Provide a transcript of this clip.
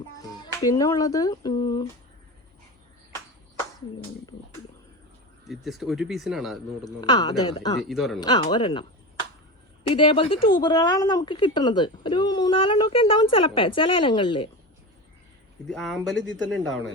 പിന്നെ ഉള്ളത് ഇത് ജസ്റ്റ് ഒരു പീസിനാണ് 100? ആ, അതെ. ഇതൊരെണ്ണം. ആ, ഒരെണ്ണം. ഇതേപോലത്തെ ട്യൂബറുകളാണ് നമുക്ക് കിട്ടണത്. ഒരു മൂന്നാലെണ്ണമൊക്കെ ഉണ്ടാവും ചിലപ്പോ ചില ഇനങ്ങളില്. ഇത് ആമ്പൽ ഇതിൽ തന്നെ ഉണ്ടാവണേ.